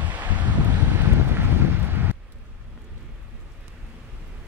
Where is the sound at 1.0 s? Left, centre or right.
Right.